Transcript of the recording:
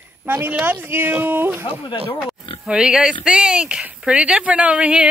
Mommy loves you. What do you guys think? Pretty different over here.